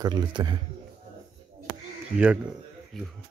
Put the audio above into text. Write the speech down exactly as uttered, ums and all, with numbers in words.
कर लेते हैं। यह जो।